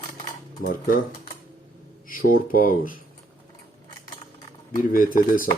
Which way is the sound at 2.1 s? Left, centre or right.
Left.